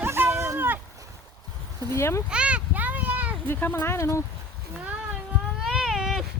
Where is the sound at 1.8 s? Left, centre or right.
Left.